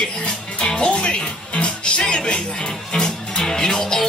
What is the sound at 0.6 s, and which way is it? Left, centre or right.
Music, left.